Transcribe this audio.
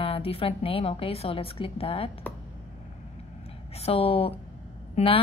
Different name. Okay, so let's click that. So now